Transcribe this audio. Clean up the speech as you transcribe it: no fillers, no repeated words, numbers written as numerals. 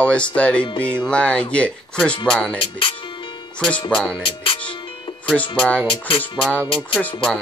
Always steady be lying, yeah. Chris Brown that bitch. Chris Brown that bitch. Chris Brown gon' Chris Brown gon' Chris Brown.